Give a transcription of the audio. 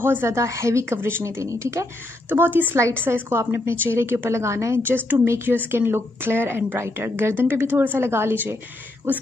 बहुत ज़्यादा heavy coverage नहीं देनी, ठीक है। तो बहुत ही स्लाइट सा इसको आपने अपने चेहरे के ऊपर लगाना है, just to make your skin look clear and brighter। गर्दन पे भी थोड़ा सा लगा लीजिए। उस।